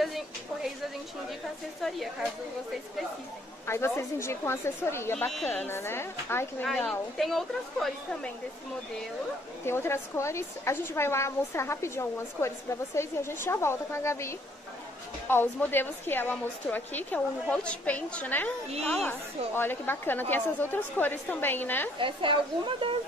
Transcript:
Correios a gente indica assessoria, caso vocês precisem. Aí vocês indicam assessoria, bacana, né? Ai, que legal. Aí tem outras cores também desse modelo. Tem outras cores. A gente vai lá mostrar rapidinho algumas cores pra vocês e a gente já volta com a Gabi. Ó, os modelos que ela mostrou aqui, que é o Hot Paint, né? Isso. Olha que bacana. Tem essas outras cores também, né? Essa é alguma das